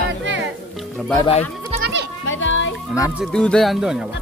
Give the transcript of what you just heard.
ल by by. By by. अनि हामी चाहिँ त्यो उतै जान्छ नि अब।